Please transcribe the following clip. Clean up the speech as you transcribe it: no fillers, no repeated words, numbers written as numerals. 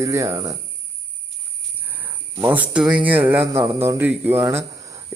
ാണ്. മസ്റ്ററിങ് എല്ലാം നടന്നുകൊണ്ടിരിക്കുകയാണ്.